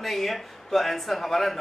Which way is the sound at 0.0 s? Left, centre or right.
Centre.